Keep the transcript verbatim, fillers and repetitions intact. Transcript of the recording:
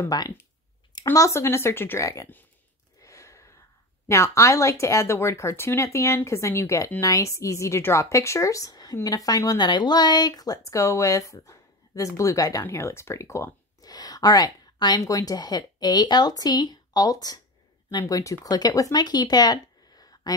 Combine. I'm also gonna search a dragon. Now, I like to add the word cartoon at the end because then you get nice, easy to draw pictures. I'm gonna find one that I like. Let's go with this blue guy down here. Looks pretty cool. All right, I'm going to hit A L T, Alt, and I'm going to click it with my keypad.